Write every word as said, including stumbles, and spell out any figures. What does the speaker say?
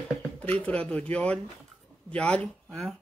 Triturador de óleo, de alho, né?